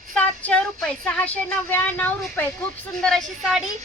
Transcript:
700 रुपये, 699 रुपये. खूप सुंदर अशी साडी.